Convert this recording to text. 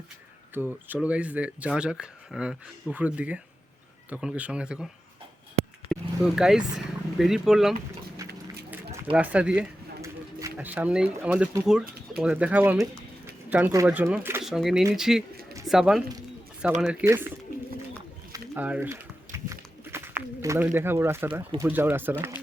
তো চলো গাইজ, যাওয়া যাক পুকুরের দিকে, তখনকে সঙ্গে থেকো। তো গাইজ, বেরিয়ে পড়লাম রাস্তা দিয়ে, আর সামনেই আমাদের পুকুর, তোমাদের দেখাবো আমি চান করবার জন্য। সঙ্গে নিয়ে নিচ্ছি সাবান, সাবানের কেস, আর তোমাদের আমি দেখাবো রাস্তাটা, পুকুর যাওয়ার রাস্তাটা।